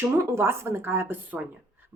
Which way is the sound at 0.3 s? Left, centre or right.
Right.